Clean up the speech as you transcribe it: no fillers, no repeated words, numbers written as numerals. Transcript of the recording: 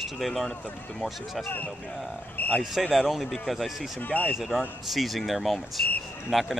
They learn it, the more successful they'll be. I say that only because I see some guys that aren't seizing their moments. I'm not going